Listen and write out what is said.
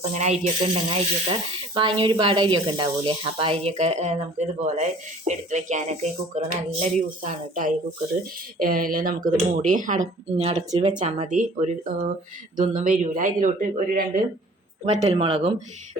അപ്പോൾ ഇങ്ങനെ അരിയൊക്കെ ഉണ്ടെങ്കിൽ അരിയൊക്കെ വാങ്ങി ഒരുപാട് അരിയൊക്കെ ഉണ്ടാവില്ലേ, അപ്പോൾ അരിയൊക്കെ നമുക്ക് ഇതുപോലെ എടുത്ത് വെക്കാനൊക്കെ ഈ കുക്കർ നല്ലൊരു യൂസാണ് കേട്ടോ. ഈ കുക്കർ നമുക്കിത് മൂടി അടച്ച് വെച്ചാൽ മതി, ഒരു ഇതൊന്നും വരില്ല. ഇതിലോട്ട് ഒരു 2 വറ്റൽമുളകും.